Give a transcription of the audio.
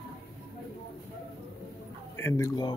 In the globe.